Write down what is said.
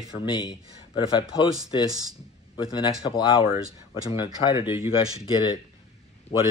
For me. But if I post this within the next couple hours, which I'm going to try to do, you guys should get it. What